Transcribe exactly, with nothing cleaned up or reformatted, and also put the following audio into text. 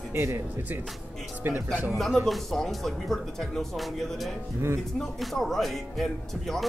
It is. It's it's it's been there for so long. that None of those songs, like we heard the techno song the other day. Mm-hmm. It's no, it's all right. And to be honest.